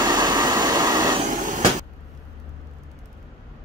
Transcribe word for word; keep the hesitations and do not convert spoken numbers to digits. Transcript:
(no speech)